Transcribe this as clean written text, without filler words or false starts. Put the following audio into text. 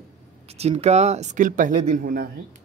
जिनका स्किल पहले दिन होना है।